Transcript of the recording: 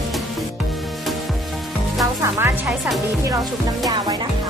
เราสามารถใช้สำลีที่เราชุบน้ำยาไว้นะคะ